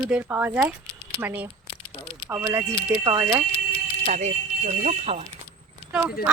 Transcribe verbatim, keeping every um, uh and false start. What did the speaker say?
পাওয়া যায়, মানে অবলা জীবদের পাওয়া যায়, তাদের জন্য খাওয়ার।